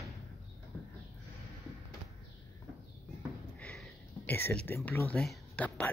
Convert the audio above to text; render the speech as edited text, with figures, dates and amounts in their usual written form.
Es el templo de Tapal.